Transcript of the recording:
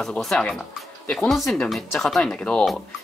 ラス5000あげんだ。で、この時点でもめっちゃ硬いんだけど、